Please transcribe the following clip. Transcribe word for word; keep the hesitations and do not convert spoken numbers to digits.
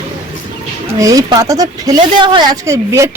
এই পাতা তো ফেলে দেওয়া হয়, আজকে বেটে।